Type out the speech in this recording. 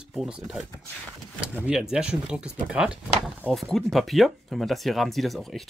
Bonus enthalten. Dann haben wir hier ein sehr schön gedrucktes Plakat auf gutem Papier. Wenn man das hier rahmt, sieht das auch echt